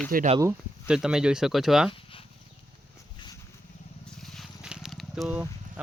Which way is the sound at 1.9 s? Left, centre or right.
Left.